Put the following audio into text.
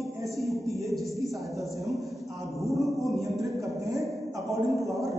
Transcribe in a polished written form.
ऐसी युक्ति है जिसकी सहायता से हम आघूर्ण को नियंत्रित करते हैं according to our.